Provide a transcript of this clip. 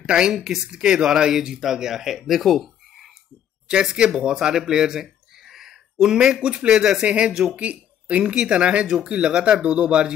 Time किसके द्वारा ये जीता गया है? देखो, चेस के बहुत सारे प्लेयर्स हैं, उनमें कुछ प्लेयर्स ऐसे हैं जो कि इनकी तरह हैं, जो कि लगातार दो दो बार।